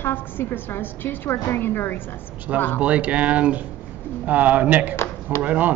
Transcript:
Task Superstars choose to work during indoor recess. So that was Blake and Nick. Oh, right on.